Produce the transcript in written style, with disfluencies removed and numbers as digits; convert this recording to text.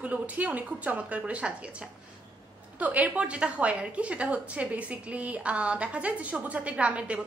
উঠিয়ে উনি খুব চমৎকার করে সাজিয়েছেন। তো এরপর যেটা হয় আর কি, সেটা হচ্ছে বেসিকলি দেখা যায় যে সবুজ হাতে গ্রামের দেবতা।